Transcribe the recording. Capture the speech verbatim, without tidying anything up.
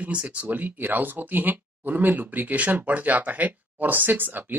ही sexually एराउज होती हैं, उनमें लुब्रिकेशन बढ़ जाता है और सेक्स अपील।